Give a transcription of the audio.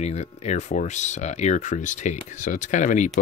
That Air Force air crews take. So it's kind of a neat book.